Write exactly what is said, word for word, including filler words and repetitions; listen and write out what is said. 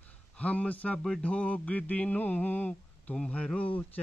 हम सब ढोग दिनु तुम्हारो।